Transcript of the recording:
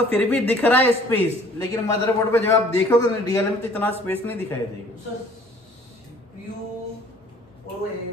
फिर भी दिख रहा है स्पेस, लेकिन मदरबोर्ड पे जब आप देखोगे रियल में तो इतना स्पेस नहीं दिखाई देगा। सर, सीपीयू और।